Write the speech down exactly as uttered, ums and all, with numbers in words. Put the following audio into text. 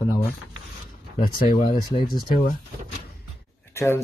An hour. Let's see where this leads us to. Eh? It turns